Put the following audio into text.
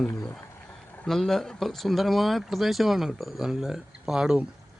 നല്ല സുന്ദരമായ പ്രദേശമാണ് കേട്ടോ. നല്ല പാടവും.